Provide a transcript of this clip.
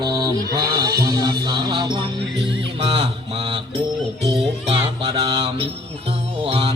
ล้อมผ้าขวัญสารพันมีมากมากผู้ปูปาปดามีเข้า